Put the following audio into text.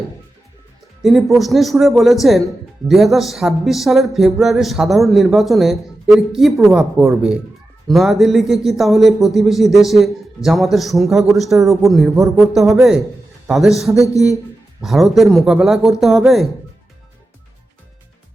তিনি প্রশ্নের সুরে বলেছেন, 2026 সালের ফেব্রুয়ারির সাধারণ নির্বাচনে এর কী প্রভাব পড়বে? নয়াদিল্লিকে কি তাহলে প্রতিবেশী দেশে জামাতের সংখ্যাগরিষ্ঠতার উপর নির্ভর করতে হবে? তাদের সাথে কি ভারতের মোকাবেলা করতে হবে?